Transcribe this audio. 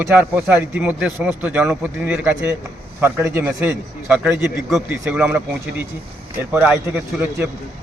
প্রচার প্রসার ইতিমধ্যে সমস্ত জনপ্রতিনিধিদের কাছে সরকারি যে মেসেজ, সরকারি যে বিজ্ঞপ্তি, সেগুলো আমরা পৌঁছে দিয়েছি। এরপরে আজ থেকে শুরু হচ্ছে।